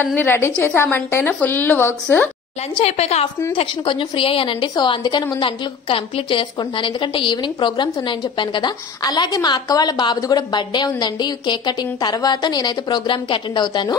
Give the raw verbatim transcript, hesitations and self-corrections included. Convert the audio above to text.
అన్ని ready చేసామంటేనే full works. Lunch అయిపోయాక afternoon section కొంచెం ఫ్రీ అయ్యానండి. సో అందుకని ముందు అంట్లు కంప్లీట్ చేసుకుంటున్నాను, ఎందుకంటే ఈవినింగ్ ప్రోగ్రామ్స్ ఉన్నాయని చెప్పాను కదా. అలాగే మా అక్క వాళ్ళ బాబుది కూడా బర్త్డే ఉందండి. కేక్ కటింగ్ తర్వాత నేనైతే ప్రోగ్రామ్ కి అటెండ్ అవుతాను.